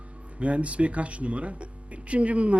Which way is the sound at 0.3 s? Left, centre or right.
Right.